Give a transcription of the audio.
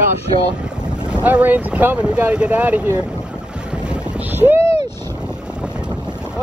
Gosh, y'all. That rain's coming. We gotta get out of here. Sheesh!